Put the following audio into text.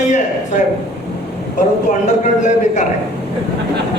नाही आहे साहेब, परंतु अंडरकट लय बेकार आहे.